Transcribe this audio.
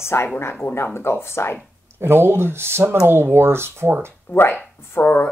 Side. We're not going down the Gulf side. An old Seminole Wars fort. Right, for